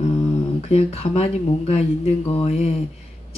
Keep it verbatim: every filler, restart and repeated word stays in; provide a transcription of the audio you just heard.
어, 그냥 가만히 뭔가 있는 거에.